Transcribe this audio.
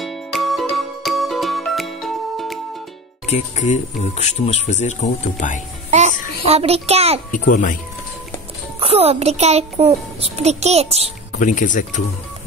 O que é que costumas fazer com o teu pai? A brincar. E com a mãe? A brincar com os brinquedos. Que brinquedos é que tu